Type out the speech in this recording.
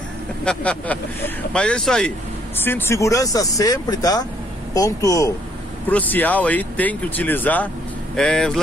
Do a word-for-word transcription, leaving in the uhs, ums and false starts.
Mas é isso aí. Cinto de segurança sempre, tá? Ponto crucial aí, tem que utilizar. É,